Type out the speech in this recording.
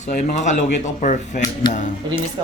So, yung mga kalugit, oh, perfect na. Malinis ka.